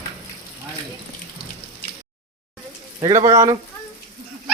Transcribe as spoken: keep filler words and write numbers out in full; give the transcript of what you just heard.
इकडे बघा अनु.